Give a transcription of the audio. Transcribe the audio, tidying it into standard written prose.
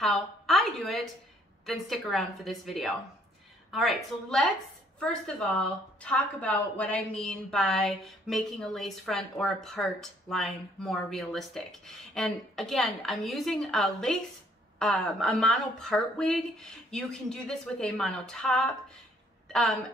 How I do it, then stick around for this video. All right, so let's first of all talk about what I mean by making a lace front or a part line more realistic. And again, I'm using a lace, a mono part wig. You can do this with a mono top.